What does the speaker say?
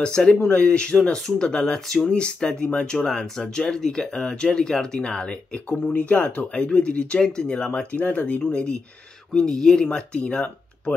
Sarebbe una decisione assunta dall'azionista di maggioranza Gerry Cardinale e comunicato ai due dirigenti nella mattinata di lunedì, quindi ieri mattina. Poi